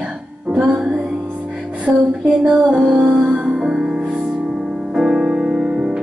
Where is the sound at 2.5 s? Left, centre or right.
Centre.